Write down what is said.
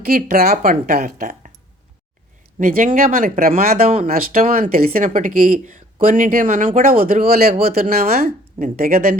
Trap అంటారట. నిజంగా మనకి ప్రమాదం, నష్టం అని తెలిసినప్పటికీ కొన్నింటిని మనం కూడా వదులుకోలేకపోతున్నామా? అంతే కదండి.